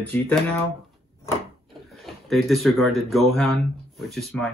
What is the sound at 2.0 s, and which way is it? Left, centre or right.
Speech, centre.